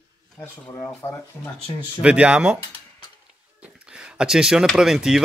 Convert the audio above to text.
Adesso proviamo a fare un'accensione. Vediamo. Accensione preventiva.